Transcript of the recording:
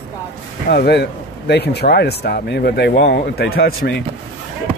Oh, they can try to stop me, but they won't if they touch me.